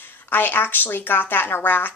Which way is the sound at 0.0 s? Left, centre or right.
Left.